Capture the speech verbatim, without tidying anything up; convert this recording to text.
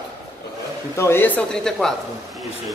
Uhum. Então esse é o trinta e quatro. Isso.